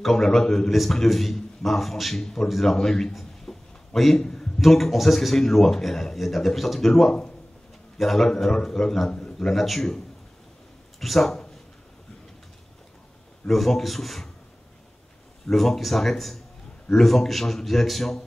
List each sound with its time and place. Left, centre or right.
0.0 s a man's voice: centre
9.1 s a sound: centre
9.5 s a man's voice: centre
13.5 s a man's voice: centre
15.5 s a man's voice: centre